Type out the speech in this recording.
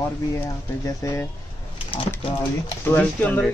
और भी है यहाँ पे, जैसे आपका 1200।